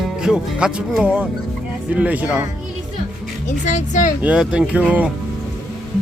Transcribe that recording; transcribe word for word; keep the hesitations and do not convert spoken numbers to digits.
큐 같이 불러. 빌렛이랑. Inside, sir. 예, thank you.